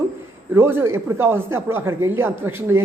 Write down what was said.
రోజు ఎప్పుడు కావాల్సితే అప్పుడు అక్కడికి వెళ్ళి అంతరిక్షంలో ఏ